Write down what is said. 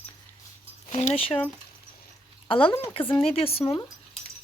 Minnoşum. Alalım mı kızım? Ne diyorsun onu?